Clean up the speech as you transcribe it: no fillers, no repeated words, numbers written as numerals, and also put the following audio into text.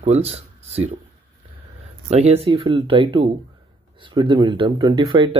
Equals 0. Now here see, if we'll try to split the middle term, 25